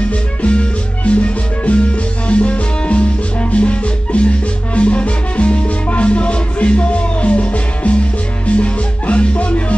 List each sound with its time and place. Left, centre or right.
0.4 s music: left
4.7 s salsa music: left
8.5 s music: left